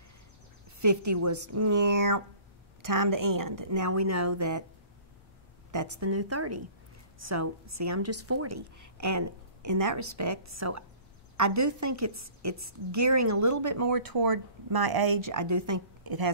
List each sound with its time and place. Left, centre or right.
0.7 s a woman's voice: right
5.7 s a woman's voice: right